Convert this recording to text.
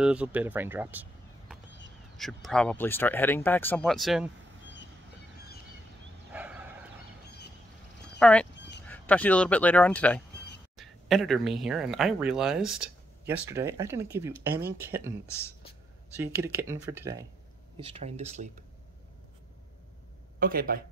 Little bit of raindrops. Should probably start heading back somewhat soon. All right, talk to you a little bit later on today. Editor me here, and I realized yesterday I didn't give you any kittens. So you get a kitten for today. He's trying to sleep. Okay, bye.